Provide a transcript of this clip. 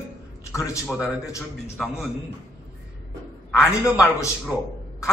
그렇지 못하는데 저 민주당은 아니면 말고 식으로.